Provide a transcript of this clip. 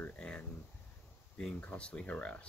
And being constantly harassed.